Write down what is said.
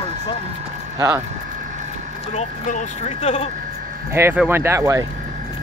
Something. Huh? Is it off the middle of the street though? Half it went that way.